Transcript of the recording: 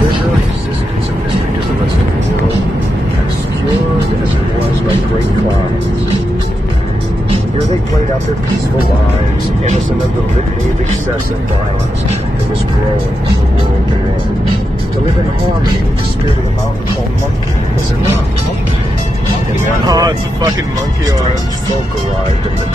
Their very existence a mystery to the rest of the world, obscured as it was by great clouds. Here they played out their peaceful lives, innocent of the litany of excess and violence that was growing in the world below. To live in harmony with the spirit of the mountain called Monkey was enough. And one Oh, it's a fucking monkey arm. Strange folk arrived in the